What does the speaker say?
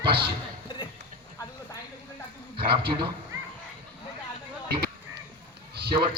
500. खराब चेंडू. शेवट.